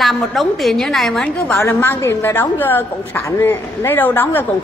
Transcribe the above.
Làm một đống tiền như này mà anh cứ bảo là mang tiền về đóng cho cộng sản, lấy đâu đóng cho cộng.